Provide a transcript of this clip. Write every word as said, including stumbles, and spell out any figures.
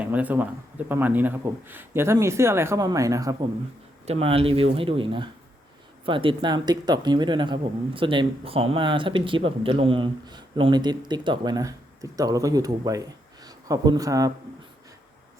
งมันจะสว่างจะประมาณนี้นะครับผม เดี๋ยวถ้ามีเสื้ออะไรเข้ามาใหม่นะครับผมจะมารีวิวให้ดูอีกนะ ฝากติดตาม TikTok นี้ไว้ด้วยนะครับผม ส่วนใหญ่ของมาถ้าเป็นคลิปอะผมจะลงลงใน TikTok ไว้นะ TikTok แล้วก็ YouTube ไว้ ขอบคุณครับ